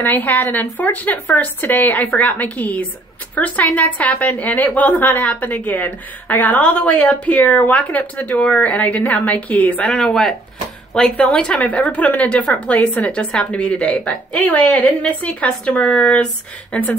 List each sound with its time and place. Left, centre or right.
0.0 s a woman's voice: left
9.8 s a woman's voice: centre